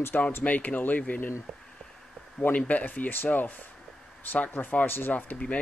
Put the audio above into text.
Down to making a living and wanting better for yourself. Sacrifices have to be made.